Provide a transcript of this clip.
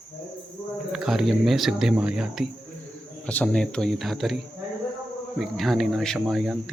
కార్యం మే సిద్ధిమాయాతి ప్రసన్నే త్వయి ధాతరి విఘ్నాని నాశమాయాంతి.